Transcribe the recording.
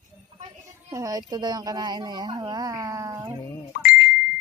Ito daw yung kanain na yan. Wow.